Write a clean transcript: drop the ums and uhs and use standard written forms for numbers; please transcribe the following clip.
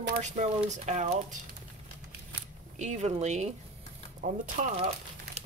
Marshmallows out evenly on the top.